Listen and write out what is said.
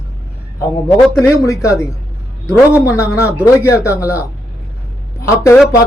அவங்க முகத்திலேயே முழிக்காதீங்க. துரோகம் பண்ணாங்கன்னா, துரோகியாக இருக்காங்களா, பார்க்கவே.